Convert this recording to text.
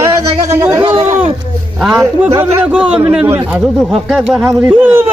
আর আমি না গো, আমি না, আমি না। আর যদি হকে একবার হামরি।